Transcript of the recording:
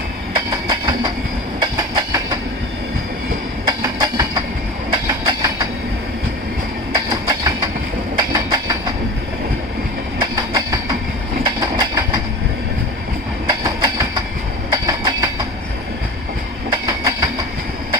(no speech)